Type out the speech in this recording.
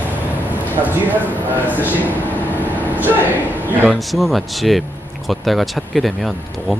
Do you have sushi? 이런 숨은 맛집 걷다가 찾게 되면 너무.